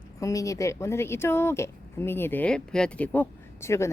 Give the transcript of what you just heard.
국민이들 오늘은 이쪽에 국민이들 보여드리고 출근.